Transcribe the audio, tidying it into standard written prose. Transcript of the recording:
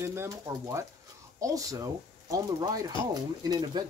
In them or what. Also, on the ride home, in an event